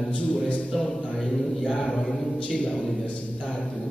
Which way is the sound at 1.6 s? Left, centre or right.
Left.